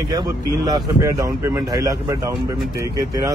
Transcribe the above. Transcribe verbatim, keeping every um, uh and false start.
क्या वो तीन लाख रुपया डाउन पेमेंट, ढाई लाख रुपया डाउन पेमेंट दे के तेरह।